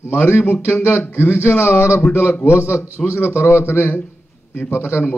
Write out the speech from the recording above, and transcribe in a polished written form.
మరీ ముఖ్యంగా గిరిజన ఆడబిడ్డల గోస చూసిన తర్వాతనే ఈ పథకాన్ని.